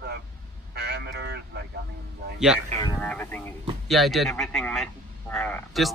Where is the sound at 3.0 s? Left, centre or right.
Centre.